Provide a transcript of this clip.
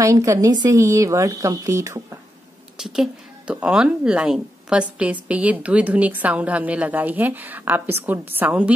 करने से ही ये वर्ड कंप्लीट होगा, ठीक है। तो online first place पे ये द्विध्वनिक साउंड हमने लगाई है। आप इसको साउंड भी